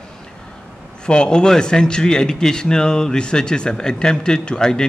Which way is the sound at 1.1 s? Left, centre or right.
Centre.